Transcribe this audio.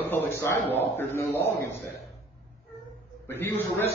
The public sidewalk, there's no law against that. But he was arrested.